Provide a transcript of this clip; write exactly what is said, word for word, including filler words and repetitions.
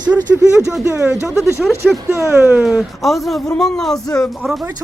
Dışarı çıkıyor cadı. Cadı dışarı çıktı. Azra, vurman lazım. Arabayı.